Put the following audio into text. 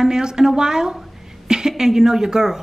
Nails in a while. And you know your girl.